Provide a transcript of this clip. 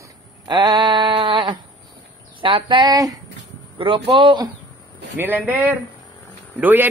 Sate, kerupuk, mie lendir, duye.